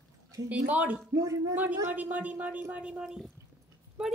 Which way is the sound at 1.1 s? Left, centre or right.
Right.